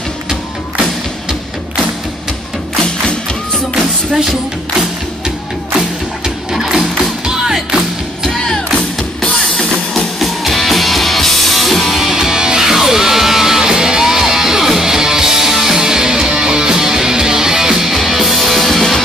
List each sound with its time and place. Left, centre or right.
6.5 s music: centre
9.9 s music: centre
12.1 s music: centre
17.9 s music: centre
18.6 s music: centre